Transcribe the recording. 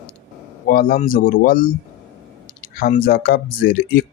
ওয়ালাম জবর ওয়াল, হামজা কাব জের ইক।